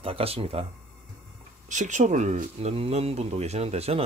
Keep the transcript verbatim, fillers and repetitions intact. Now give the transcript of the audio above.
닦았습니다. 식초를 넣는 분도 계시는데 저는